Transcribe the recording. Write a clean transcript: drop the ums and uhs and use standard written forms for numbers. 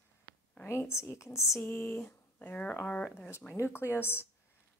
All right, so you can see there's my nucleus.